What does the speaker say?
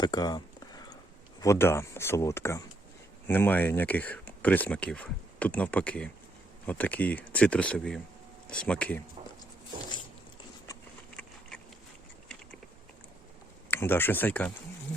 Така вода солодка. Немає ніяких присмаків. Тут навпаки. Отакі цитрусові смаки. Да, шинсейка.